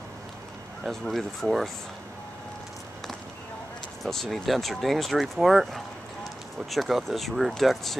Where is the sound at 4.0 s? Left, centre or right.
Centre.